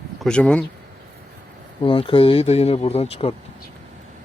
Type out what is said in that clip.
Kocaman olan kayayı da yine buradan çıkarttım.